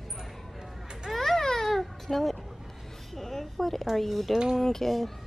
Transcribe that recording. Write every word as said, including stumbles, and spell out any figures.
Smell it? What are you doing, kid?